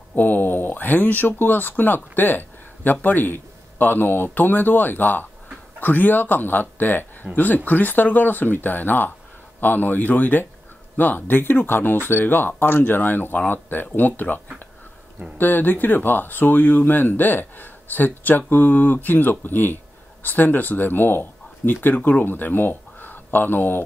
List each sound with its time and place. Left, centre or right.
0.1 s a man's voice: left